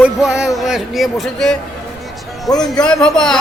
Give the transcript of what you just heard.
বই নিয়ে বসেছে। বলুন জয় বাবা।